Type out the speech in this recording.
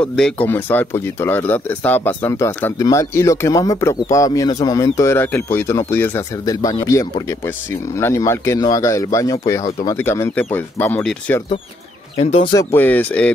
De cómo estaba el pollito. La verdad estaba bastante, bastante mal, y lo que más me preocupaba a mí en ese momento era que el pollito no pudiese hacer del baño bien, porque pues si un animal que no haga del baño, pues automáticamente pues va a morir, ¿cierto? Entonces pues